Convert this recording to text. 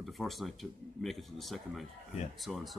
The first night to make it to the second night, and so on.